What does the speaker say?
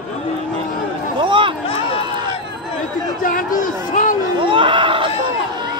Бетиги жарды сал.